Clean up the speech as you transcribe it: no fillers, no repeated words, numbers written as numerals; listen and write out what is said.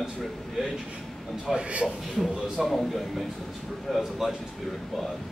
Commensurate with the age and type of property, although some ongoing maintenance and repairs are likely to be required.